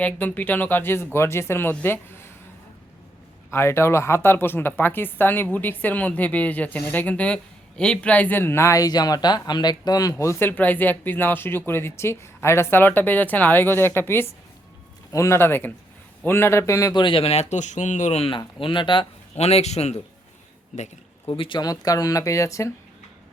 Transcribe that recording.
একদম পিটানো কার্জেস গর্জেসের মধ্যে। আর এটা হলো হাতার পোষণটা, পাকিস্তানি বুটিক্সের মধ্যে পেয়ে যাচ্ছেন। এটা কিন্তু এই প্রাইজের না, এই জামাটা আমরা একদম হোলসেল প্রাইসে এক পিস নেওয়ার সুযোগ করে দিচ্ছি। আর এটা সালোয়ারটা পেয়ে যাচ্ছেন 2.5 গজের একটা পিস। ওড়নাটা দেখেন, ওড়নাটার প্রেমে পড়ে যাবেন, এত সুন্দর ওড়না, ওড়নাটা অনেক সুন্দর। দেখেন খুবই চমৎকার ওড়না পেয়ে যাচ্ছেন।